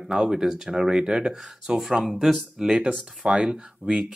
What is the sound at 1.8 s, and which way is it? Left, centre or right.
Speech, centre.